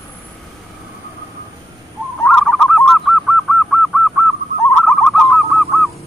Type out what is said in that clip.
(no speech)